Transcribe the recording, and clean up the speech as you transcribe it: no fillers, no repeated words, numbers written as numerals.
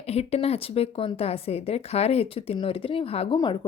ಹಿಟ್ಟನ್ನು ಹಚ್ಚಬೇಕು ಅಂತ ಆಸೆ ಇದ್ದರೆ, ಖಾರ ಹೆಚ್ಚು ತಿನ್ನೋರಿದ್ರೆ ನೀವು ಹಾಗೂ ಮಾಡ್ಕೊಳ್ಳಿ.